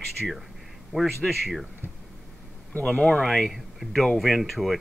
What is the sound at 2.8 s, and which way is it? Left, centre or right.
Speech, centre.